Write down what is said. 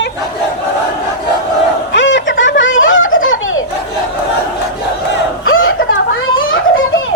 এক দফা এক দাবি, এক দফা এক দাবি।